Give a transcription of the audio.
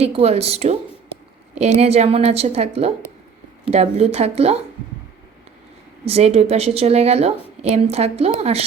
Equals to N A যেমন আছে থাকলো, ডাব্লু থাকলো, জেড ওই পাশে চলে গেল, এম থাকলো, আর।